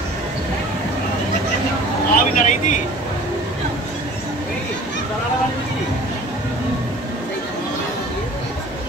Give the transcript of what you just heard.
आ भी ना रही थी।